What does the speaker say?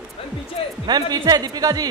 Ma'am पीछे दीपिका जी।